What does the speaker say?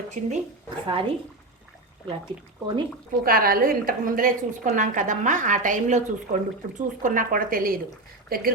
వచ్చింది. ఒకసారి ఇలా తిప్పుకొని ఉప్పు కారాలు ఇంతకు ముందరే చూసుకున్నాం కదమ్మా, ఆ టైంలో చూసుకోండి, ఇప్పుడు చూసుకున్నా కూడా తెలియదు. దగ్గర.